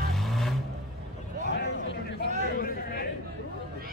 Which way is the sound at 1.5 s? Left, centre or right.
Left.